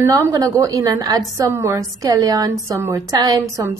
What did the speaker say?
Now I'm gonna go in and add some more scallion, some more thyme, some